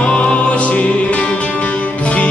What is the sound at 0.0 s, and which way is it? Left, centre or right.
Music, centre.